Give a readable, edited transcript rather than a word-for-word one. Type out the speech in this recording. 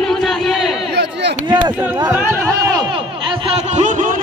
चाहिए। ऐसा खून।